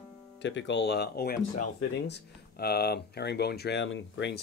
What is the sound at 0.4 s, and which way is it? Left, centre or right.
Speech, left.